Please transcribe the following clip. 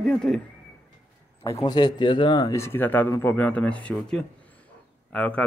Dentro aí. Aí com certeza esse aqui já tá dando problema também, esse fio aqui. Aí eu acabei.